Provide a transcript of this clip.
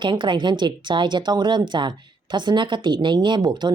ข็งแกร่งทางจิตใจจะต้องเริ่มจากทัศนคติในแง่บวกเท่า